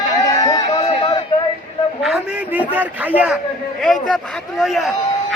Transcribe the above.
আমি নিজের খাইয়া এই যে ভাত লইয়া।